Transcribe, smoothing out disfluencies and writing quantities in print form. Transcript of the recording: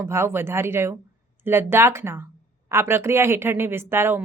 ભાવ વધારી રહ્યો. લદ્દાખના આ પ્રક્રિયા હેઠળની વિસ્તારો.